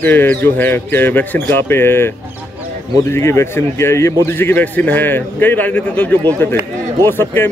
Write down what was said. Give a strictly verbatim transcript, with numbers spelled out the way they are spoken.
जो है कि वैक्सीन कहाँ पे है, मोदी जी की वैक्सीन क्या है, ये मोदी जी की वैक्सीन है, कई राजनीतिक दल जो बोलते थे वो सबके।